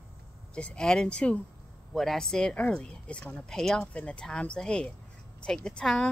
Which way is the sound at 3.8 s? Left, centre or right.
Left.